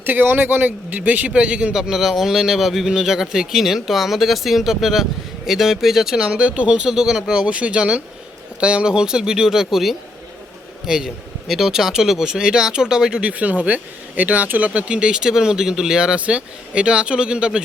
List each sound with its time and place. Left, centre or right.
0.0 s speech: right
1.3 s speech: right
1.7 s speech: centre
7.4 s speech: right
13.3 s speech: right
14.7 s speech: right